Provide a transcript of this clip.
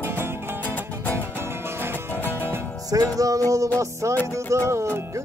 Sevdan olmasaydı da.